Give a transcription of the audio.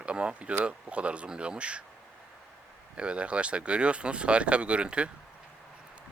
Ama videoda bu kadar zoomluyormuş. Evet arkadaşlar, görüyorsunuz, harika bir görüntü.